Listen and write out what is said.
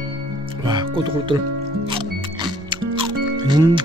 와, 꼬들꼬들.